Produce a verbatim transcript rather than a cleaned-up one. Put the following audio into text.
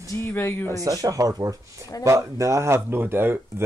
Deregulation. That's such a hard word. I know. But now I have no doubt.